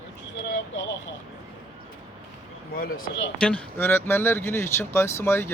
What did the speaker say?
Maalesef. Öğretmenler Günü için kayısı.